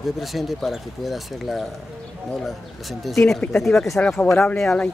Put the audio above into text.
Presente para que pueda hacer la sentencia. ¿Tiene expectativa que salga favorable a la